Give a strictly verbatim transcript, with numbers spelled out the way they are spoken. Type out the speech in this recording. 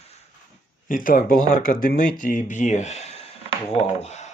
І так, болгарка димить і б'є вал.